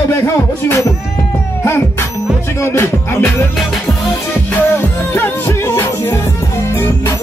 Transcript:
Back home, what you gonna do? Huh? What you gonna do? I met a little country girl. Country girl.